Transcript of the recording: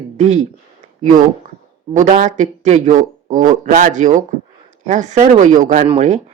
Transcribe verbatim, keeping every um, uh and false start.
सिद्धी योग, बुधादित्य योग, राजयोग ह्या सर्व योगांमुळे.